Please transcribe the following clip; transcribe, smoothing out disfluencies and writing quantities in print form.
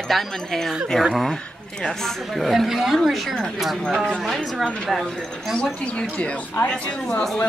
Diamond hand here. Yes. Good. And Brianne, where's your artwork? Mine is around the back. And what do you do? I do oil.